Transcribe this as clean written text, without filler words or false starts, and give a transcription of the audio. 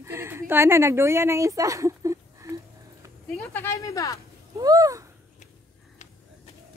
Tuwa na, nagduya ng isa. Singot ta kay mi ba? Woo!